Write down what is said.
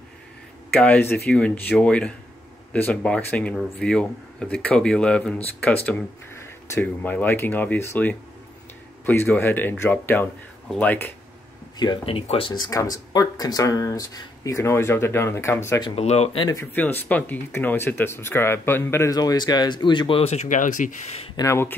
Guys, if you enjoyed this unboxing and reveal of the Kobe 11s custom to my liking, obviously, please go ahead and drop down a like. If you have any questions, comments, or concerns, you can always drop that down in the comment section below. And if you're feeling spunky, you can always hit that subscribe button. But as always, guys, it was your boy Central Galaxy, and I will